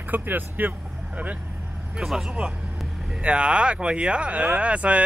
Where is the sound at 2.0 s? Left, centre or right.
Centre.